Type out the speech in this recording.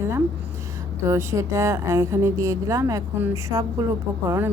তো সেটা এখানে দিয়ে দিলাম। এখন সবগুলো উপকরণ।